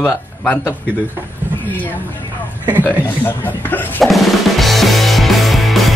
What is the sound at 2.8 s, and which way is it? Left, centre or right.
Speech, left.